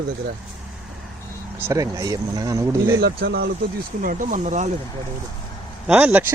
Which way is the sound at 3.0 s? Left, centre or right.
Right.